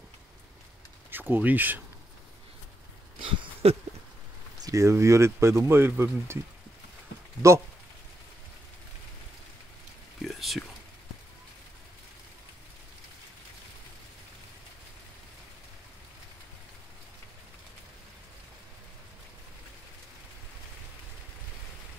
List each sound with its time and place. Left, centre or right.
1.1 s speech: right
4.6 s speech: right
10.2 s a sound: centre